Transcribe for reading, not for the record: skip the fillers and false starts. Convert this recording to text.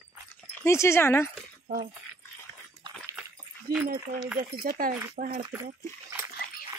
नीचे जाना। हाँ। जीना चाहिए जैसे जाता है पहाड़ पे।